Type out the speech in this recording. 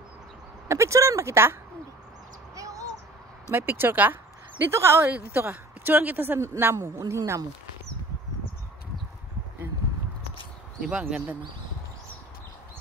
Napicturan ba kita? Hindi. Ay, oo. May picture ka? Dito ka, oh, dito ka. Picturean kita sa namo, unhing namo. Ayan. Di ba? Ang ganda na.